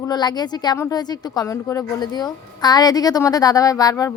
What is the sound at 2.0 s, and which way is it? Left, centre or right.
A woman's voice, left.